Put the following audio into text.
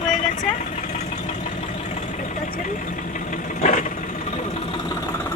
হয়ে গেছে, দেখতে পাচ্ছেন।